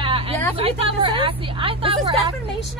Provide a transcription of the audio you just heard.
Yeah, that's what you think this is? This is defamation.